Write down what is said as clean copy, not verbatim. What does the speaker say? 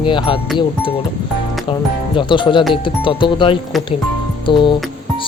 হাত দিয়ে উঠতে বলো, কারণ যত সোজা দেখতে ততটাই কঠিন। তো।